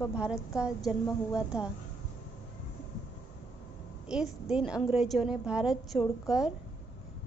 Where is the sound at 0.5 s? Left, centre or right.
Centre.